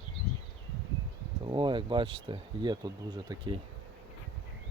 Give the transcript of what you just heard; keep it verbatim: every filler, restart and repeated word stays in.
Тому, як бачите, є тут дуже такий.